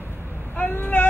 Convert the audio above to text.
الله.